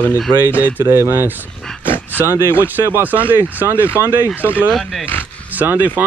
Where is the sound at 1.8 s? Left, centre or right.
Left.